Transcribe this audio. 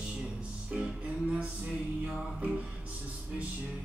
And I say you're suspicious.